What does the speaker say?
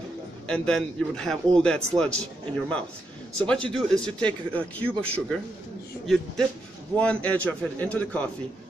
And then you would have all that sludge in your mouth. So what you do is you take a cube of sugar, you dip one edge of it into the coffee,